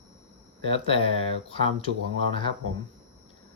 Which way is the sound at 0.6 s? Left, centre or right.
Centre.